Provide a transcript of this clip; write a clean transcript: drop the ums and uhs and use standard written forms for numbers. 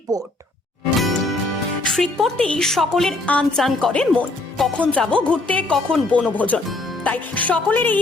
Report. শীত পড়তেই সকলের আনচান করে মন, কখন যাব ঘুরতে, কখন বনভোজন। তাই সকলের এই।